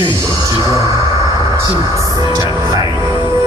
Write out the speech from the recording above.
阵容之光就此展开。